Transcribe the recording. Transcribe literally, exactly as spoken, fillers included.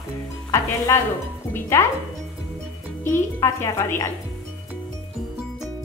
Hacia el lado cubital y hacia radial.